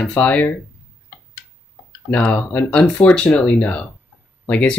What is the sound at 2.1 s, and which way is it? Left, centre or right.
Speech, centre.